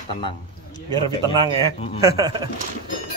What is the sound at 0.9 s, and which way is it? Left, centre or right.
A man's voice, centre.